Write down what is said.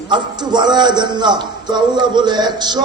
একটু বাড়ায় দেন না। তো আল্লাহ বলে 100।